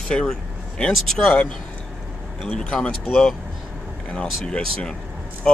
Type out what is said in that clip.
Favorite and subscribe, and leave your comments below, and I'll see you guys soon.